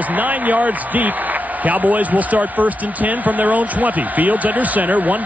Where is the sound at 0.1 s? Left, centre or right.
Right.